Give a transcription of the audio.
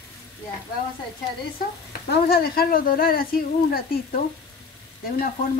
Ya, vamos a echar eso. Vamos a dejarlo dorar así un ratito, de una forma.